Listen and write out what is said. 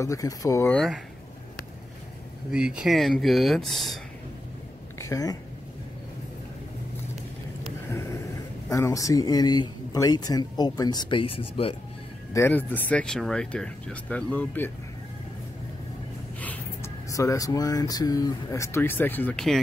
Looking for the canned goods. Okay. I don't see any blatant open spaces, but that is the section right there, just that little bit. So that's 1, 2, that's 3 sections of canned.